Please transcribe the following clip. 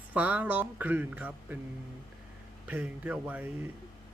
ฟ้าร้องครืนครับ เป็น เพลงที่เอาไว้